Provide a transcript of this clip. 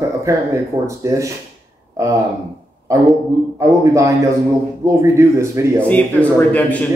Apparently a quartz dish. I will be buying those, and we'll redo this video. See if there's a redemption.